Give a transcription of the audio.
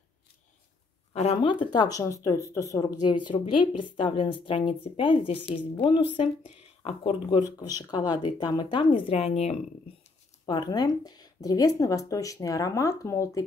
Ароматы также он стоит 149 рублей. Представлен на странице 5. Здесь есть бонусы. Аккорд горького шоколада и там, и там. Не зря они парные. Древесно-восточный аромат, молотый.